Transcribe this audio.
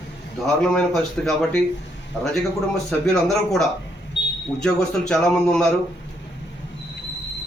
దారుణమైన పరిస్థితి. కాబట్టి రజక కుటుంబ సభ్యులందరూ కూడా, ఉద్యోగస్తులు చాలామంది ఉన్నారు.